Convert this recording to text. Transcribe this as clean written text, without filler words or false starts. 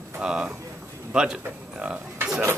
Budget. Set.